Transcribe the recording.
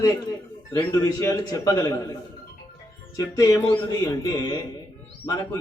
రెండు విషయాలు చెప్పగలగాలి. చెప్తే ఏమవుతుంది అంటే మనకు.